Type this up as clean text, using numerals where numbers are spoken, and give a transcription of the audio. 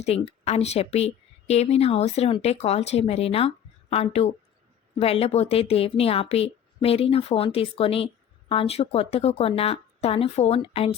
Thing అని చెప్పి, ఏమైనా అవసరం ఉంటే కాల్ చేయి మెరీనా అంటూ వెళ్ళబోతే దేవ్ని ఆపి మెరీనా ఫోన్ తీసుకొని అంశు కొత్తగా కొన్న తన ఫోన్ అండ్.